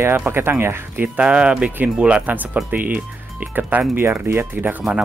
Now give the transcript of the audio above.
Ya pakai tang ya. Kita bikin bulatan seperti iketan biar dia tidak kemana.